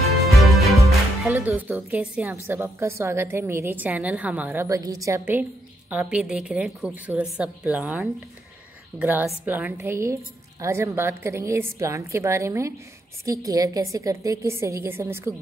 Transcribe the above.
Hello दोस्तों, कैसे हैं आप सब। आपका स्वागत है मेरे चैनल हमारा बगीचा पे। आप ये देख रहे हैं खूबसूरत सा plant, grass plant है ये। आज हम बात करेंगे इस प्लांट के बारे में, इसकी केयर कैसे करते हैं, किस तरीके से हम इसको।